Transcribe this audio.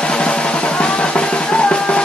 (no speech)